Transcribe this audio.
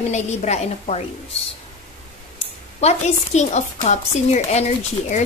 Gemini, Libra, and Aquarius. What is King of Cups in your energy, air